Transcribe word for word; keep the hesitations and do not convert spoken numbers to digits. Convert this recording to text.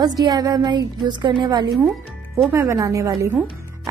First D I Y मैं use करने वाली हूँ वो मैं बनाने वाली हूँ।